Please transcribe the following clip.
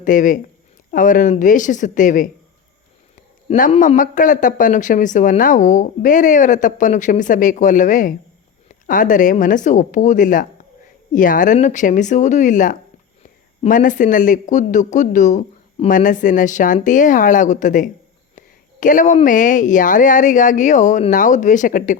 ಅವರನ್ನು ದ್ವೇಷಿಸುತ್ತೇವೆ. ನಮ್ಮ ಮಕ್ಕಳ ತಪ್ಪನ್ನು ಕ್ಷಮಿಸುವ ನಾವು ಬೇರೆಯವರ ತಪ್ಪನ್ನು ಕ್ಷಮಿಸಬೇಕು ಅಲ್ಲವೇ? ಆದರೆ ಮನಸ್ಸು ಒಪ್ಪುವುದಿಲ್ಲ, ಯಾರನ್ನು ಕ್ಷಮಿಸುವುದೂ ಇಲ್ಲ. ಮನಸ್ಸಿನಲ್ಲಿ ಕುದ್ದು ಕುದ್ದು ಮನಸ್ಸಿನ ಶಾಂತಿಯೇ ಹಾಳಾಗುತ್ತದೆ. ಕೆಲವೊಮ್ಮೆ ಯಾರ್ಯಾರಿಗಾಗಿಯೋ ನಾವು ದ್ವೇಷ.